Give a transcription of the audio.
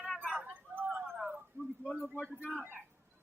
தூக்கி தோல்ல போட்டுக்க.